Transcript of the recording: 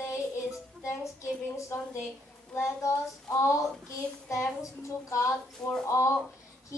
Today is Thanksgiving Sunday. Let us all give thanks to God for all He